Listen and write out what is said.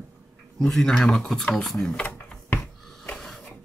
Muss ich nachher mal kurz rausnehmen.